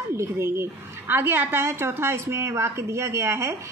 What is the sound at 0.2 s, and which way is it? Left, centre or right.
A woman's voice, right.